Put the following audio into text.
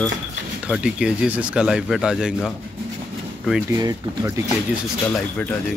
30 kgs इसका live wait आ जाएगा, 28 to 30 kgs इसका लाइव वेट आ जाएगा।